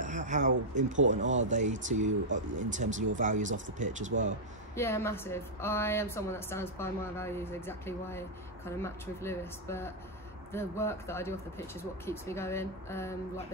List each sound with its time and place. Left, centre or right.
0.0 s speech: centre
4.7 s a woman's voice: centre